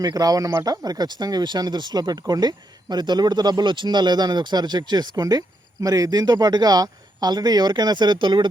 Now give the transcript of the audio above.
మీకు రావన్నమాట. మరి ఖచ్చితంగా ఈ విషయాన్ని దృష్టిలో పెట్టుకోండి. మరి తొలి విడత డబ్బులు వచ్చిందా లేదా అనేది ఒకసారి చెక్ చేసుకోండి. మరి దీంతో పాటుగా ఆల్రెడీ ఎవరికైనా సరే తొలి విడత